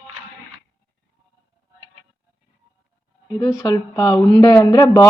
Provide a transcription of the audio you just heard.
ಇದು ಸ್ವಲ್ಪ ಉಂಡೆ ಅಂದರೆ.